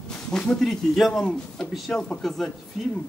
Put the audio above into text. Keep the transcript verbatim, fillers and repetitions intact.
Вот смотрите, я вам обещал показать фильм.